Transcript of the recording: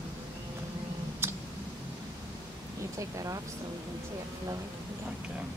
You take that off so we can see it flow. I can.